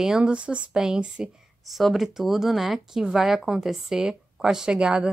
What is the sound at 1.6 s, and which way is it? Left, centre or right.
Speech, centre.